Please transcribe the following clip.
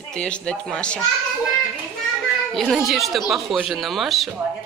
Ты ждать Маша. Я надеюсь, что похожа на Машу.